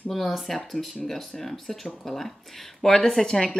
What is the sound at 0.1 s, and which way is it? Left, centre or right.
A woman's voice, centre.